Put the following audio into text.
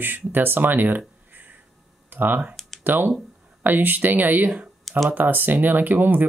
Dessa maneira, tá? Então, a gente tem aí, ela tá acendendo aqui, vamos ver.